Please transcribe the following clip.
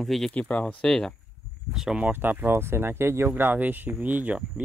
Um vídeo aqui pra vocês, ó. Deixa eu mostrar pra vocês. Naquele dia eu gravei este vídeo, ó.